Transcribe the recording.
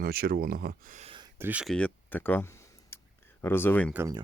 Червоного. Трішки є така розовинка в нього.